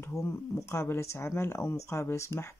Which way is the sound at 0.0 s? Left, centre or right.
Left.